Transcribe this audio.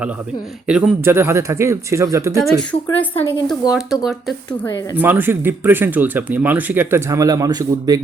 ভালো হবে। এরকম যাদের হাতে থাকে সেসব জাতকদের তবে শুক্রের স্থানে কিন্তু গর্ত গর্ত একটু হয়ে গেছে। মানসিক ডিপ্রেশন চলছে, আপনি মানসিক একটা ঝামেলা, মানসিক উদ্বেগ।